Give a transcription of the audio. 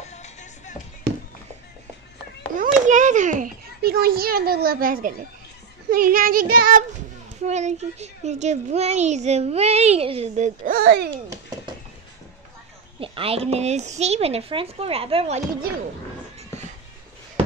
No, together. We go here in the love basket. We magic up for the brains. I can see when the friends forever what you do.